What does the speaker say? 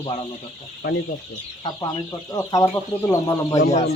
বাড়ানো দরকার। পানির পাত্র। পানির পাত্র, খাবার পাত্র তো লম্বা লম্বা ইয়ে আছে।